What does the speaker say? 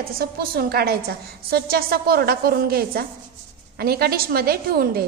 असं पुसून काढायचा, स्वच्छ असा कोरडा करून घ्यायचा आणि एका डिशमध्ये ठेवून द्यायचा.